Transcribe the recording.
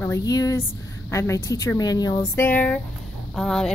Really use. I have my teacher manuals there. And